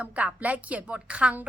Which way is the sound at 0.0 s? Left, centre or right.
Right.